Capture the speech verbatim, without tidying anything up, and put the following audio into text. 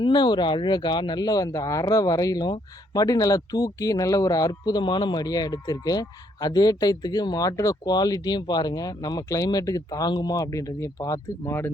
என்ன ஒரு அழகாக நல்ல அந்த அரை வரையிலும் மடி நல்லா தூக்கி நல்ல ஒரு அற்புதமான மடியாக எடுத்திருக்கு. அதே டயத்துக்கு மாட்டோட குவாலிட்டியும் பாருங்கள், நம்ம கிளைமேட்டுக்கு தாங்குமா அப்படின்றதையும் பார்த்து மாடு.